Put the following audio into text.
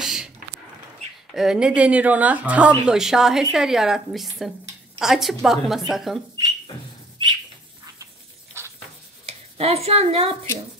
Ne denir ona? Şaheser. Tablo, şaheser yaratmışsın. Açıp bakma sakın. Ben şu an ne yapıyorum?